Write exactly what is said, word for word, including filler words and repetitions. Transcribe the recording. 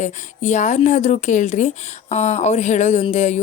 ಯಾರನ್ನಾದರೂ ಕೇಳಿರಿ, ಅವ್ರು ಹೇಳೋದೊಂದೇ, ಅಯ್ಯೋ.